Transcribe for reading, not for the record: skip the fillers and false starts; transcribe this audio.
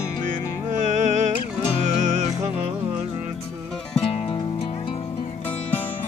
Dinle kan artık.